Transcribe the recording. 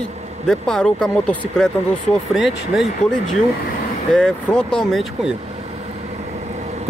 Deparou com a motocicleta na sua frente, né, e colidiu frontalmente com ele.